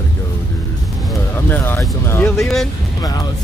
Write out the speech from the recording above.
Go, dude. I'm out. I'm out. You leaving? I'm out.